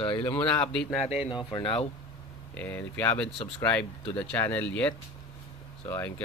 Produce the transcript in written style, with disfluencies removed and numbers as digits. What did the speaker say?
So, yun lang muna update natin, no, for now. And if you haven't subscribed to the channel yet, so I